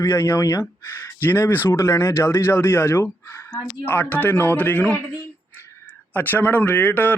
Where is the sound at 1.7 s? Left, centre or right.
Left.